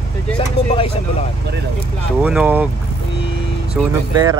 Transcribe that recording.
Saan po ba kayo sa Bulacan? Sunog. Sunog pera.